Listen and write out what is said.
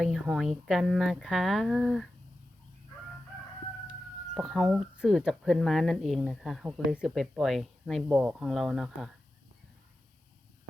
หอยกันนะคะ เพราะเขาซื้อจากเพิ่นมานั่นเองนะคะเขาก็เลยสิไปปล่อยในบ่อของเราเนาะค่ะ